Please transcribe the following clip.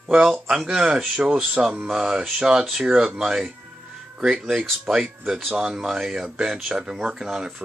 Well, I'm going to show some shots here of my Great Lakes Bight that's on my bench. I've been working on it for